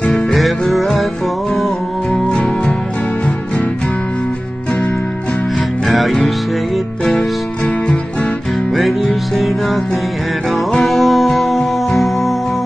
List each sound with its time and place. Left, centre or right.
0.1 s music: centre
2.2 s music: centre
5.9 s music: centre
8.7 s music: centre
10.8 s music: centre